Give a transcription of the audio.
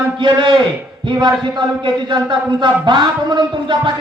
केलंय. ही बार्शी तालुक्याची जनता तुमचा बाप म्हणून तुमच्या पाठी.